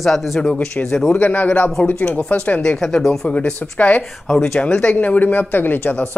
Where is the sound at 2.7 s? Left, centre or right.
Centre.